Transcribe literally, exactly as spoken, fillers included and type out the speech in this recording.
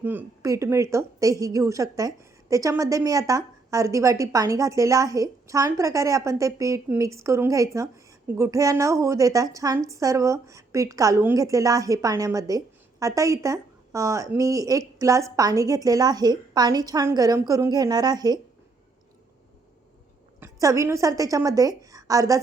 पीठ मिळतं तेही घेऊ शकताय. त्याच्यामध्ये मी आता अर्धी वाटी पाणी घातलेलं आहे. छान प्रकारे आपण ते पीठ मिक्स करून घ्यायचं, गुठळ्या न होऊ देता छान सर्व पीठ कालवून घेतलेलं आहे पाण्यामध्ये. आता इथं मी एक ग्लास पाणी घेतलेलं आहे. पाणी छान गरम करून घेणार आहे. चवीनुसार त्याच्यामध्ये अर्धा